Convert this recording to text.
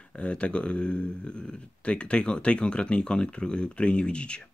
tej konkretnej ikony, której nie widzicie.